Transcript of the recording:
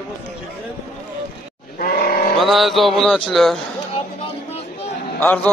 Mana aziz obunachilar. Arzon.